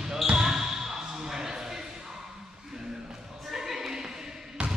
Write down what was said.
This is my I'm just too strong. Yeah, no.